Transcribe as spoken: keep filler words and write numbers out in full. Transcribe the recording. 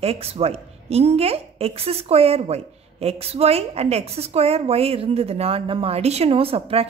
X Y, இங்கே x square y. X y and x square y இருந்ததுன்னா நம்ம அடிஷனோ subtraction.